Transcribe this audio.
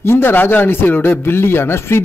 இந்த ராஜா ராணி சீரியலோட வில்லியான ஸ்ரீ.